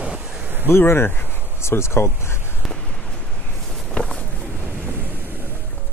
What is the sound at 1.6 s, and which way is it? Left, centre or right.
Speech, left.